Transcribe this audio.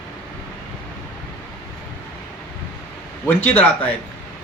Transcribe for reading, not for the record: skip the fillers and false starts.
वंचित राहत आहेत.